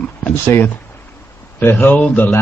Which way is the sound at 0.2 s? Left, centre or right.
Left.